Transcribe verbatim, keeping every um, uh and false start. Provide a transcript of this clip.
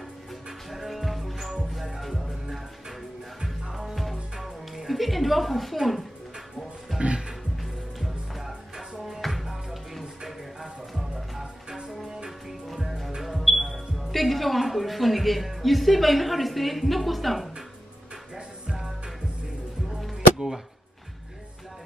You fit end up for phone. Take different one for your phone again. You save, but you know how to save. No post am. Go back.